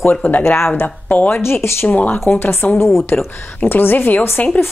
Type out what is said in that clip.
Corpo da grávida pode estimular a contração do útero. Inclusive, eu sempre